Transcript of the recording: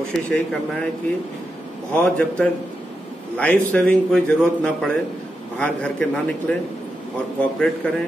कोशिश यही करना है कि बहुत जब तक लाइफ सेविंग कोई जरूरत ना पड़े बाहर घर के ना निकले और कोऑपरेट करें।